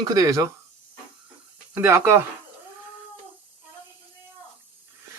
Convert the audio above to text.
싱크대에서. 근데 아까.